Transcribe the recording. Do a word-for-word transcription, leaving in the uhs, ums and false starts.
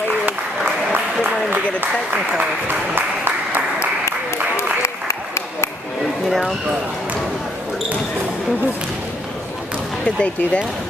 He was, didn't want him to get a technical or something. You know? Could they do that?